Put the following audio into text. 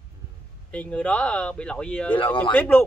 thì người đó bị loại trực tiếp luôn.